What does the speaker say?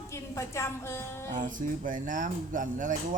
กินประจำเอ่ย ซื้อไปน้ำสั่นอะไรก็